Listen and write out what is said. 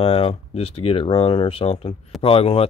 Now, just to get it running or something. Probably gonna have